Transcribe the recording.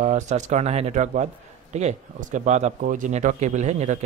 Search करना है network बाद, ठीक है। उसके बाद आपको जो नेटवर्क केबल है, नेटवर्क।